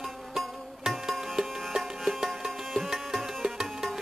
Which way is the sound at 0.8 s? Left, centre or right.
Centre.